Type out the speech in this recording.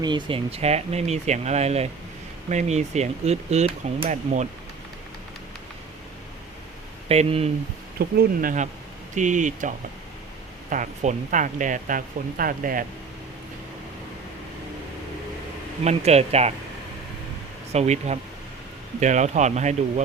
มีเสียงแชะ ไม่มีเสียงอะไรเลย ไม่มีเสียงอืดอืดของแบตหมด เป็นทุกรุ่นนะครับ ที่จอด ตากฝนตากแดด ตากฝนตากแดด มันเกิดจาก สวิตช์ครับ เดี๋ยวเราถอดมาให้ดูว่า